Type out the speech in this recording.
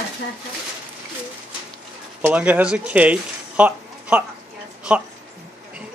Palanga has a cake. Hot, hot, hot.